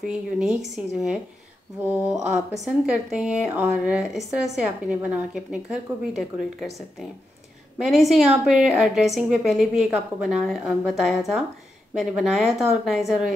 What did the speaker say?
Unique सी जो है वो पसंद करते हैं और इस तरह से आप इन्हें बना के अपने घर को भी डेकोरेट कर सकते हैं। मैंने इसे यहाँ पर ड्रेसिंग पे पहले भी एक आपको बताया था, मैंने बनाया था ऑर्गेनाइज़र।